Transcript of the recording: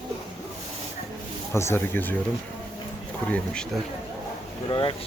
Pazarı geziyorum. Kuru yemişler.